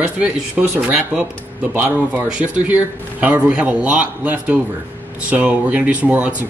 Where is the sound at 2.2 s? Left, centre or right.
Centre.